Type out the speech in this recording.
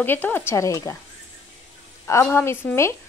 तो अच्छा रहेगा। अब हम इसमें